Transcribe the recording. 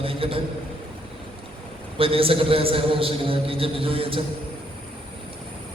അറിയിക്കട്ടെ. വൈദിക സെക്രട്ടറിയായ സേവനം അനുഷ്ഠിക്കുന്ന TJ Bijoy അച്ഛൻ.